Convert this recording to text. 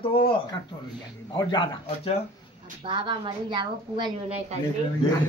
तो बाबा? करतो रही बहुत ज्यादा। अच्छा। अब बाबा मर जाओ, पूजा जो नहीं करने।